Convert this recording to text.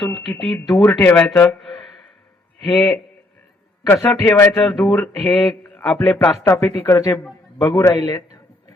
किती दूर ठेवायचं, हे कसं ठेवायचं दूर, हे आपले प्रास्तापित इकडचे बघू राहिलेत.